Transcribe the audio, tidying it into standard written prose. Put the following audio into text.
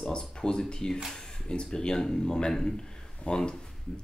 Aus positiv inspirierenden Momenten. Und